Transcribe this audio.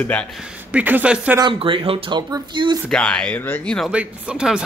That because I said I'm great hotel reviews guy, and you know, they sometimes.